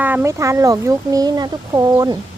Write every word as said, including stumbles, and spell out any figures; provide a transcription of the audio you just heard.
ไม่ทันหรอกยุคนี้นะทุกคน